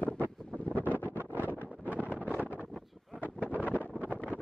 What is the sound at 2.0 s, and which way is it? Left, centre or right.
Wind noise, right.